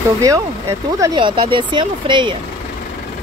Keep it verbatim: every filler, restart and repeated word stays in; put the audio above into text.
Tu viu? É tudo ali, ó. Tá descendo, freia.